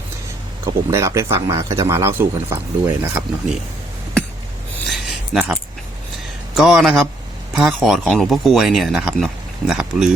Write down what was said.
ก็ผมได้รับได้ฟังมาก็จะมาเล่าสู่กันฟังด้วยนะครับเนาะนี่ นะครับ ก็นะครับผ้าขอดของหลวงพ่อกลวยเนี่ยนะครับเนาะนะครับ หรือ